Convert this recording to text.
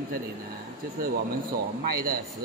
这里呢，就是我们所卖的食。